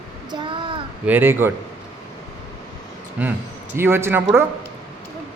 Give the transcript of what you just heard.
జా. Very good. ఈ వచ్చినప్పుడు?